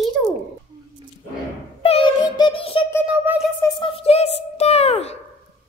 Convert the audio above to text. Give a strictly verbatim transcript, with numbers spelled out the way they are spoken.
Peggy, te dije que no vayas a esa fiesta.